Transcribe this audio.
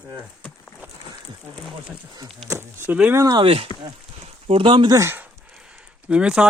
Süleyman abi. Buradan bir de Mehmet abi.